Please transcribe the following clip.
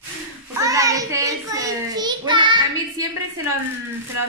Vosotros a veces, bueno, a mí siempre se lo han.